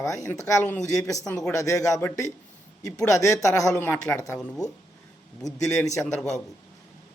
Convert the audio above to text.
ఇంతకాలం నువ్వు చేపిస్తుంది కూడా అదే కాబట్టి ఇప్పుడు అదే తరహాలో మాట్లాడతావు నువ్వు. బుద్ధి లేని చంద్రబాబు.